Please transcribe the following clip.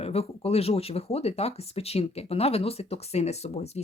Коли жовч виходить, так, з печінки, вона виносить токсини з собою, звісно.